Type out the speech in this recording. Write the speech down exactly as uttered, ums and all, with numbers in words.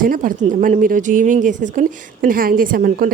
అయినా పడుతుంది. మనం ఈరోజు ఈవినింగ్ చేసేసుకొని దాన్ని హ్యాంగ్ చేసామనుకో.